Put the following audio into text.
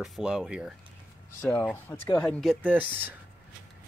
Flow here. So let's go ahead and get this.